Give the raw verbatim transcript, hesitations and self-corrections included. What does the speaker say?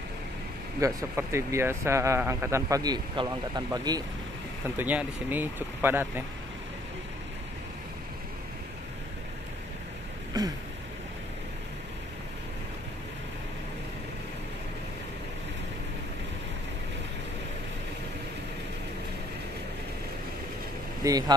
Nggak seperti biasa angkatan pagi. Kalau angkatan pagi tentunya di sini cukup padat ya. Di